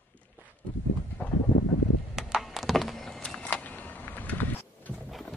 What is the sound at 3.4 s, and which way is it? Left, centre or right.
Vehicle, left.